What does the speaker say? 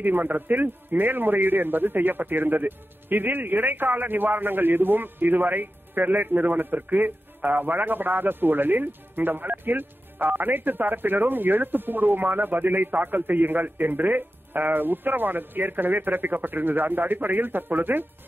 நீதிமன்றத்தில் மேல்முறையீடு என்பது செய்யப்பட்டிருந்தது. இதில் இடைக்கால நிவாரணங்கள் எதுவும் இதுவரை ஸ்டெர்லைட் நிறுவனத்திற்கு வழங்கப்படாத சூழலில் இந்த வழக்கில் அனைத்து தரப்பினரும் எழுத்துப்பூர்வமான பதிலை தாக்கல் செய்யுங்கள் என்று உத்தரவானது ஏற்கனவே பிறப்பிக்கப்பட்டிருந்தது. அந்த அடிப்படையில் தற்பொழுது